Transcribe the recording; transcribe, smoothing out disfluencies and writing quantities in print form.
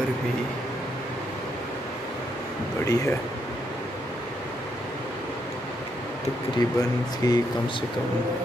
भी बड़ी है, तकरीबन इसकी कम से कम।